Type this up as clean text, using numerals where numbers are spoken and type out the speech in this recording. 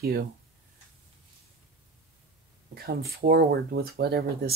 You come forward with whatever this